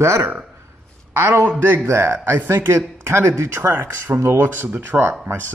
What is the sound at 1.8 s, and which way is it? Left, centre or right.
Speech, right.